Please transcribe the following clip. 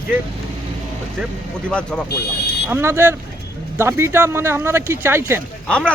হচ্ছে প্রতিবাদ সভা করলাম। আপনাদের দাবিটা মানে আপনারা কি চাইছেন? আমরা।